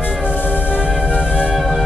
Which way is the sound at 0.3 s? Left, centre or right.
Left.